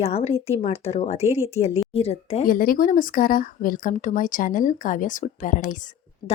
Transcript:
ಯಾವ ರೀತಿ ಮಾಡ್ತಾರೋ ಅದೇ ರೀತಿಯಲ್ಲಿ ಇರುತ್ತೆ. ಎಲ್ಲರಿಗೂ ನಮಸ್ಕಾರ. Welcome to my channel Kavya's Food Paradise.